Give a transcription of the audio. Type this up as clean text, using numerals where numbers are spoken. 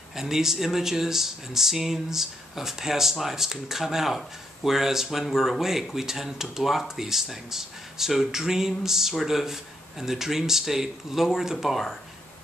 And these images and scenes of past lives can come out, whereas when we're awake, we tend to block these things. So dreams sort of, and the dream state, lower the bar.